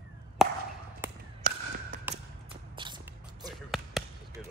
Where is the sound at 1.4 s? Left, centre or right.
Right.